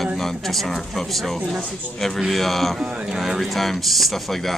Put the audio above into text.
Not just on our club. So every time stuff like that.